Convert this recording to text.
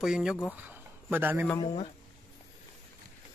Po yung nyog, oh. Madami mamunga.